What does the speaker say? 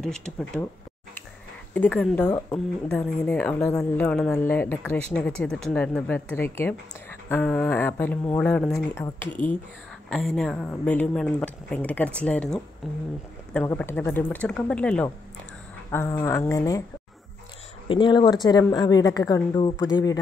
ഇഷ്ടപ്പെട്ടു. ഇത് കണ്ടോ, ഇതാണിങ്ങനെ അവൾ നല്ലോണം നല്ല ഡെക്കറേഷനൊക്കെ ചെയ്തിട്ടുണ്ടായിരുന്നു ബർത്ത്ഡേക്ക്. അപ്പം എന്റെ മോളെ കിടന്ന് അവൾക്ക് ഈ അതിന് ബലൂൺ വേണമെന്ന് പറഞ്ഞ് ഭയങ്കര കരച്ചിലായിരുന്നു. നമുക്ക് പെട്ടെന്ന് ബലൂൺ പറിച്ചു കൊടുക്കാൻ പറ്റില്ലല്ലോ. അങ്ങനെ പിന്നെ ഞങ്ങൾ കുറച്ച് നേരം ആ വീടൊക്കെ കണ്ടു. പുതിയ വീടാണ്.